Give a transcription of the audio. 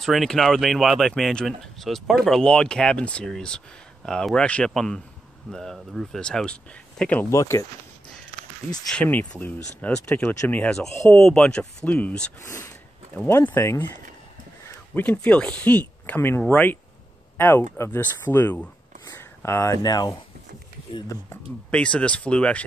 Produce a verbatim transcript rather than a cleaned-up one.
It's Randy Kennard with Maine Wildlife Management. So as part of our log cabin series, uh, we're actually up on the, the roof of this house taking a look at these chimney flues. Now this particular chimney has a whole bunch of flues, and one thing, we can feel heat coming right out of this flue. Uh, now, the base of this flue actually